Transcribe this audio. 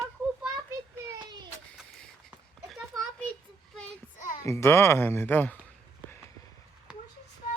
Как у папы ты. Это папе прицеп. Да, Гени, да. Хочешь?